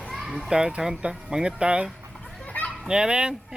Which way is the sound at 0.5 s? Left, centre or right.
Centre.